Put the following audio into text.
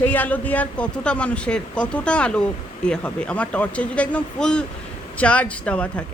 সেই আলো দিয়ে আর কতটা মানুষের কতটা আলো ইয়ে হবে? আমার টর্চে যদি একদম ফুল চার্জ দেওয়া থাকে।